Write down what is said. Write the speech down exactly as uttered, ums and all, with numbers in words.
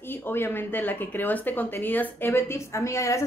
Y obviamente la que creó este contenido es Eve Tips. Amiga, gracias.